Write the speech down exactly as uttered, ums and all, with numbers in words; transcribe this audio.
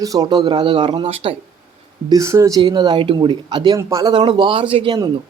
Soto ഗ്രാദോ കാരണം നഷ്ടമായി. Deserve ചെയ്യുന്നതായിട്ടും കൂടി അദ്ദേഹം പലതവണ വാർ ചെക്ക് ചെയ്യാൻ നിന്നു.